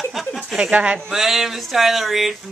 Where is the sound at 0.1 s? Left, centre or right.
Centre.